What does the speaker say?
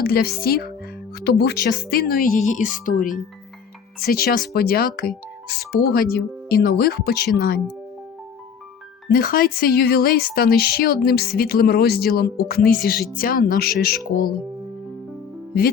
Для всіх, хто був частиною її історії. Це час подяки, спогадів і нових починань. Нехай цей ювілей стане ще одним світлим розділом у книзі життя нашої школи.